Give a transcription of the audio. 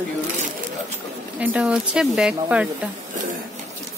এটা হচ্ছে ব্যাক পার্টটা।